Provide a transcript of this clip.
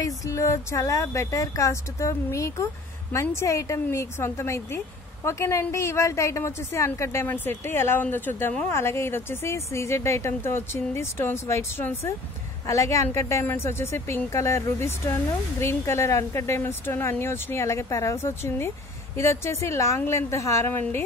ప్రైస్లో చాలా బెటర్ కాస్ట్తో మీకు మంచి ఐటమ్ మీకు సొంతమైద్ది. ఓకేనండి, ఇవాళ ఐటమ్ వచ్చేసి uncut diamond set ఎలా ఉందో చూద్దాము. అలాగే ఇది వచ్చేసి సీజెడ్ ఐటమ్తో వచ్చింది, stones, white stones. అలాగే అన్కట్ డైమండ్స్ వచ్చేసి pink colour ruby stone, green colour uncut diamond stone అన్నీ వచ్చినాయి. అలాగే పెరల్స్ వచ్చింది. ఇది వచ్చేసి లాంగ్ లెంత్ హారం అండి.